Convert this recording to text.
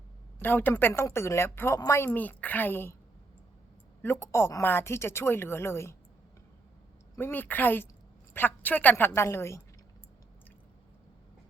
เราจำเป็นต้องตื่นแล้ว เพราะไม่มีใคร ลุกออกมาที่จะช่วยเหลือเลย ไม่มีใคร ช่วยกันผลักดันเลย